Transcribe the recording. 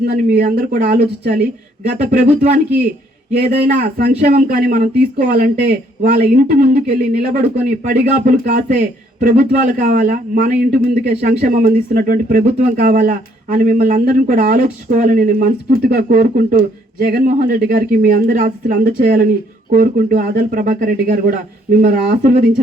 మీ అందరూ కూడా ఆలోచించాలి. గత ప్రభుత్వానికి ఏదైనా సంక్షేమం కానీ మనం తీసుకోవాలంటే వాళ్ళ ఇంటి ముందుకెళ్ళి నిలబడుకొని పడిగాపులు కాసే ప్రభుత్వాలు కావాలా, మన ఇంటి ముందుకే సంక్షేమం అందిస్తున్నటువంటి ప్రభుత్వం కావాలా అని మిమ్మల్ని అందరిని కూడా ఆలోచించుకోవాలని నేను మనస్ఫూర్తిగా కోరుకుంటూ, జగన్మోహన్ రెడ్డి గారికి మీ అందరి ఆశీస్సులు అందచేయాలని కోరుకుంటూ, ఆదాల ప్రభాకర్ రెడ్డి గారు కూడా మిమ్మల్ని ఆశీర్వదించాలని.